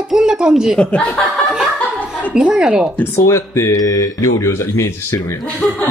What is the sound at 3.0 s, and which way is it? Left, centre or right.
Speech, left.